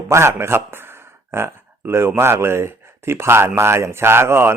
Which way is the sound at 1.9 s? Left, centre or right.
Right.